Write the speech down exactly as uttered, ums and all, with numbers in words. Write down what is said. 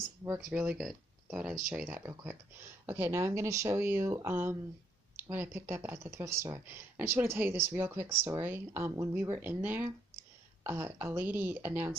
Works really good. Thought I'd show you that real quick. Okay, now I'm gonna show you um, what I picked up at the thrift store. I just wanna tell you this real quick story. Um, when we were in there, uh, a lady announced